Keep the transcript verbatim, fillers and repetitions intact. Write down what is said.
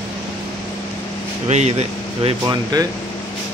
இவை இது இவை போன்று.